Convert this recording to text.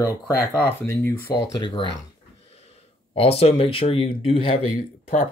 Crack off and then you fall to the ground. Also, make sure you do have a proper